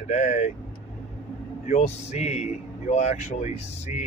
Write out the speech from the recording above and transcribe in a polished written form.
Today, you'll actually see.